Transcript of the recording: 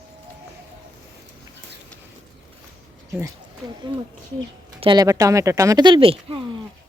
চল এবার tomato, tomato তুলবি? হ্যাঁ।